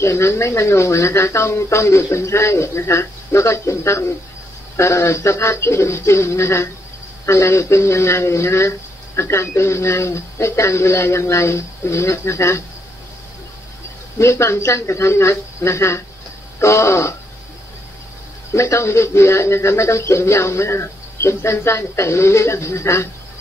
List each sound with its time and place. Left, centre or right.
0.0 s speech: left
14.1 s speech: left
18.5 s speech: left